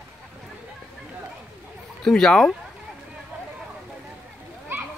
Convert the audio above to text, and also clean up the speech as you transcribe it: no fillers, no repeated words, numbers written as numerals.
তুমি যাও।